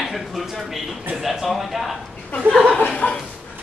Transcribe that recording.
Concludes our meeting, because that's all I got.